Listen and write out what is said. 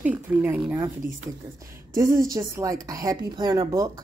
I paid $3.99 for these stickers. This is just like a happy planner book.